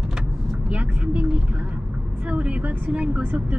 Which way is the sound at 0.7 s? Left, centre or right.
Right.